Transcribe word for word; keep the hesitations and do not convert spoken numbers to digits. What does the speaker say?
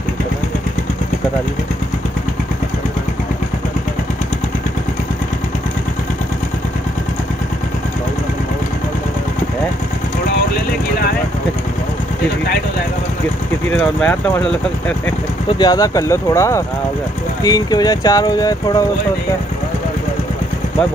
दिक्कत आ रही है। दिक्कत आ रही है। है थोड़ा और ले ले, गीला है। किसी टाइट हो जाएगा वरना। किस किसी ने समझ में आया तो मतलब तो ज़्यादा कर लो थोड़ा। हाँ हो गया। तीन के बजाय चार हो जाए थोड़ा वो और क्या। भाई।